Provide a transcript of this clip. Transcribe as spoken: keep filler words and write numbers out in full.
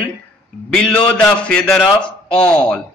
Below the feather of owl.